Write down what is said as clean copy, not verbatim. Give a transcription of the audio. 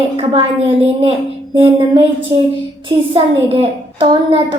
ကမ္ဘာငယ်လေးနဲ့ နယ်နိမိတ်ချင်းထိစပ်နေတဲ့ တောနက်။